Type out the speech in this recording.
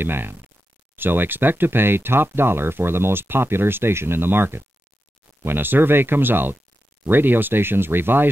Demand. So expect to pay top dollar for the most popular station in the market. When a survey comes out, radio stations revise